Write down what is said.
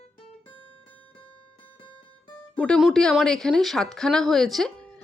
মোটামুটি আমার এখানে 7খানা হয়েছে।